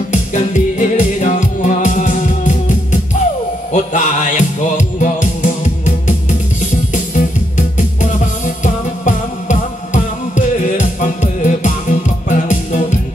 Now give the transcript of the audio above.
กันดีเลยน้อง โอ้ตายยังคง